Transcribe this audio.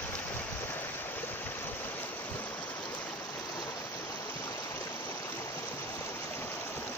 (no speech)